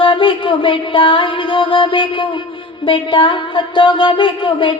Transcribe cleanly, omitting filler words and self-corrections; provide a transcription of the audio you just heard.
ಬೇಕು, ಬೆಟ್ಟ ಇಳಿದೋಗಬೇಕು, ಬೆಟ್ಟ ಹತ್ತೋಗಬೇಕು. ಬೆಟ್ಟ.